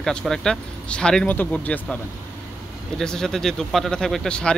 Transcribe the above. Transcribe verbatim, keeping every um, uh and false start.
কাজ করা একটা শাড়ির মতো গর্জিয়াস পাবেন। এই ড্রেসের সাথে যে দোপাট্টাটা থাকবে একটা শাড়ি।